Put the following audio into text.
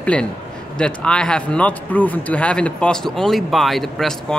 That I have not proven to have in the past to only buy the pressed coins.